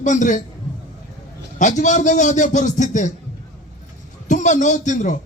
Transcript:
ಬಂದ್ರಿ, ಅಜ್ವಾರದಾಗ ಅದೇ ಪರಿಸ್ಥಿತಿ, ತುಂಬಾ ನೋವು ತಿಂದ್ರು.